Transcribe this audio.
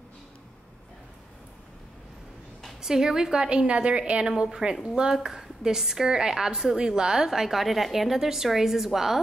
So here we've got another animal print look. This skirt I absolutely love. I got it at And Other Stories as well.